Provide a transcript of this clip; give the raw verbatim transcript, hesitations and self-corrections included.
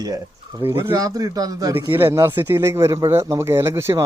അപ്പോൾ ഇടുക്കി രാത്രി ഇട്ടാൽ ഇടുക്കിയിലെ എൻ ആർ സിറ്റിയിലേക്ക് വരുമ്പോൾ നമുക്ക് ഏലം കൃഷി.